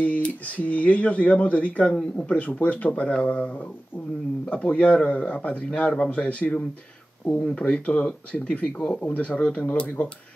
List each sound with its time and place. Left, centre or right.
0.0 s speech: left
4.5 s speech: left